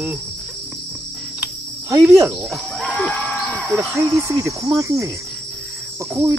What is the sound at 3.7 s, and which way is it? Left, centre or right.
Speech, right.